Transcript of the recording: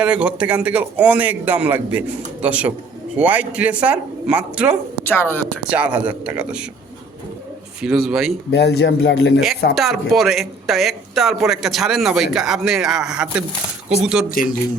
ঘর থেকে আনতে গেলে অনেক দাম লাগবে দর্শক। হোয়াইট রেসার মাত্র 4000 টাকা। 4000 টাকা দর্শক। ফিরোজ ভাই, Belgium blood লাইনের। একটার পর একটা, একটার পর একটা ছাড়েন না ভাই। আপনি হাতে কবুতর।